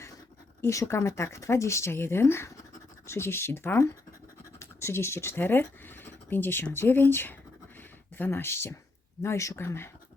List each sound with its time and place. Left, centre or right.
0.6 s speech: left